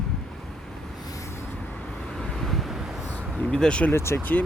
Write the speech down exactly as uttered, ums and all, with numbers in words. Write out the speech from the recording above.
Bir de şöyle çekeyim.